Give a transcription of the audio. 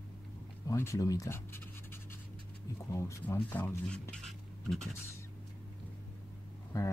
1 kilometer equals 1,000 meters.